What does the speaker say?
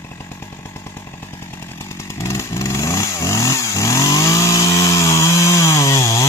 (no speech)